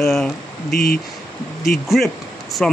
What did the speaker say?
The grip from